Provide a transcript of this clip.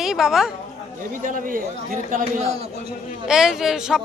এই বাবা, এই যে সব।